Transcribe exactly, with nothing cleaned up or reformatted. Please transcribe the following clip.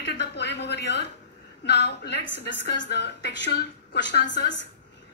The poem over here. Now let's discuss the textual question answers.